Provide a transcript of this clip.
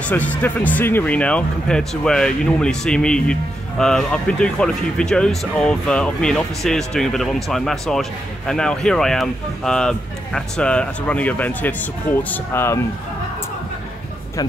So it's different scenery now compared to where you normally see me. I've been doing quite a few videos of me in offices, doing a bit of on-site massage, and now here I am at a running event here to support.